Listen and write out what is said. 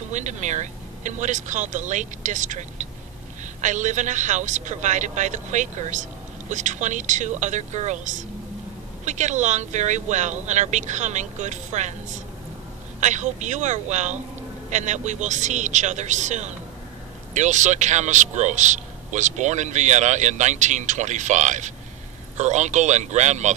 Windermere in what is called the Lake District. I live in a house provided by the Quakers with 22 other girls. We get along very well and are becoming good friends. I hope you are well and that we will see each other soon. Ilse Camus Gross was born in Vienna in 1925. Her uncle and grandmother.